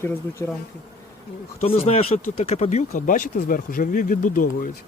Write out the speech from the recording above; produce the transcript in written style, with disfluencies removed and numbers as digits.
Роздуті рамки. Хто не знає, що тут таке побілка, бачите зверху, вже відбудовують.